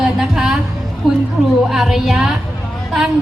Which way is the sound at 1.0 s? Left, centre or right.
Centre.